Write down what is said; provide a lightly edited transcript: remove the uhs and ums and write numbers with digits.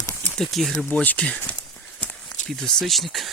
І такі грибочки. Підосичник.